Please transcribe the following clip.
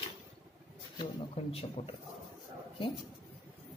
இன்னும் கொஞ்சம் போட்டுருக்கோம். ஓகே.